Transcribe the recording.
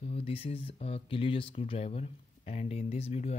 So this is a Cleusix screwdriver, and in this video